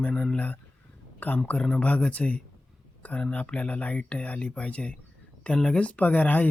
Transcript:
मॅनांना काम करणं भागच आहे, कारण आपल्याला लाईट आली पाहिजे. त्यांना लगेच पगार आहे.